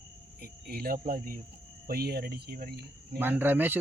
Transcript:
ఈ లోపల ఇది పొయ్యి రెడీ చేయమని. మన రమేష్.